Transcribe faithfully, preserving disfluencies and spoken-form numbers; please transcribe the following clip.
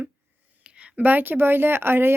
Belki böyle araya